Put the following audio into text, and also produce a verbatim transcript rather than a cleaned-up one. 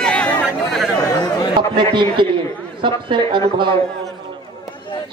अपने टीम के लिए सबसे अनुभव।